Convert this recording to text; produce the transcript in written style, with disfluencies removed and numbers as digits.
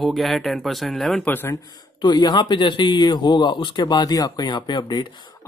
हो गया है 10%, 11%, तो यहाँ पे जैसे ही ये होगा उसके बाद ही आपका यहाँ पे अपडेट।